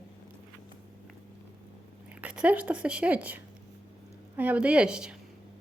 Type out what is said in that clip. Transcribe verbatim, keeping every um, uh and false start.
Jak chcesz, to se siedź. A ja będę jeść.